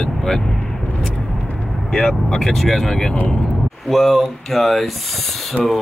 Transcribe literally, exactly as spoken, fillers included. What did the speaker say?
But yep, I'll catch you guys when I get home. Well, guys, so.